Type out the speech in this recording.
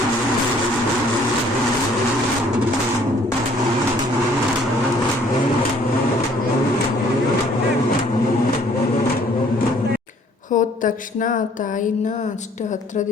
ಹೋದ ತಕ್ಷಣ ತಾಯಿನ ಅಷ್ಟು ಹತ್ತಿರದಿಂದ.